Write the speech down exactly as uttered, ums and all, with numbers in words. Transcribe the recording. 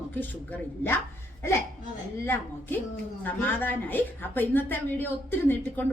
നോക്കി, ഷുഗർ ഇല്ല അല്ലേ? എല്ലാം നോക്കി സമാധാനായി. അപ്പൊ ഇന്നത്തെ വീഡിയോ ഒത്തിരി നീട്ടിക്കൊണ്ട്.